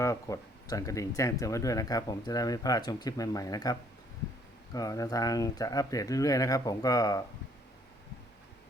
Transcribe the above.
ก็กดสั่นกระดิ่งแจ้งเตือนไว้ด้วยนะครับ ผมจะได้ไม่พลาดชมคลิปใหม่ๆนะครับ ก็แนวทางจะอัปเดตเรื่อยๆนะครับ ผมก็